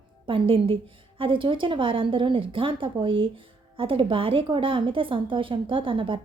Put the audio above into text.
పండింది. అది చూచిన వారందరూ నిర్ఘాంతపోయి అతడి భార్య కూడా అమిత సంతోషంతో తన భర్త.